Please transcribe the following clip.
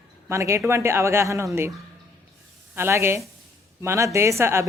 మనకి ఎటువంటి అవగాహన ఉంది? అలాగే మన దేశ.